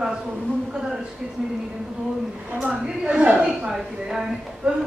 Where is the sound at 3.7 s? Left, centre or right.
Centre.